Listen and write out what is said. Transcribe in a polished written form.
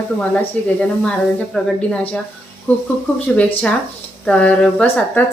तुम्हाला श्री गजानन महाराजांच्या प्रगट दिनाच्या खूप खूप खूप शुभेच्छा. तर बस आताच.